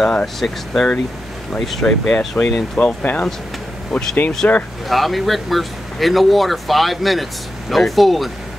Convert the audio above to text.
6:30. Nice striped bass weighing in 12 pounds. What's your name, sir? Tommy Rickmers. In the water, 5 minutes. No fooling.